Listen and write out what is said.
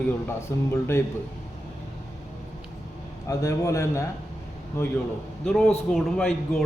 Simple type. അതേപോലെ തന്നെ നോക്കിയോളൂ, ഇത് റോസ് ഗോൾഡും വൈറ്റ് ഗോൾഡും.